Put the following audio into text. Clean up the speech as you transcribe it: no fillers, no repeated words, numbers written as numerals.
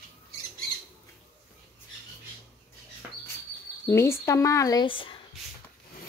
Mis tamales.